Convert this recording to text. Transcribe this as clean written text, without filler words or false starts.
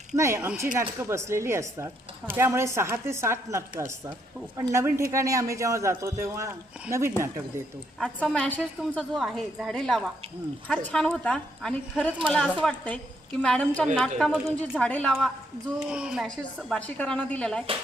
नाही, आमची नाटकं बसलेली असतात, त्यामुळे 6 ते 7 नाटकं असतात. पण नवीन ठिकाणी आम्ही जेव्हा जातो तेव्हा नवीन नाटक देतो. आजचा मॅसेज तुमचा जो आहे झाडे लावा फार छान होता आणि खरंच मला असं वाटतंय की मॅडमच्या नाटकामधून जी झाडे लावा जो मॅसेज बार्शीकरांना दिलेला आहे.